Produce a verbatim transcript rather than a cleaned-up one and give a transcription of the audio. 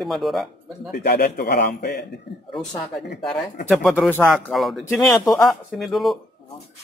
Di Madura. Bener. Di cadas tukang rampe. Rusak aja tare. Cepet rusak kalau di sini atuh, A, sini dulu.